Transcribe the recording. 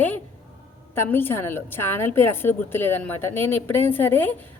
తమిళ channel పేరు అస్సలు గుర్తులేదనమాట. నేను ఎప్పుడైనా సరే.